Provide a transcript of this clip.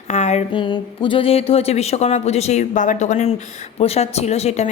আর পুজো যেহেতু হচ্ছে বিশ্বকর্মা পুজো, সেই বাবার দোকানের প্রসাদ ছিল, সেটা আমি।